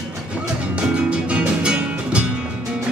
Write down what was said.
(no speech)